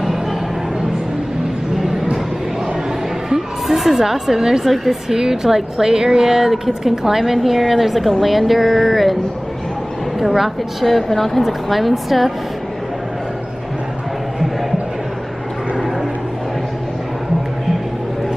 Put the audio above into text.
This is awesome. There's like this huge like play area. The kids can climb in here. There's like a lander and a rocket ship and all kinds of climbing stuff.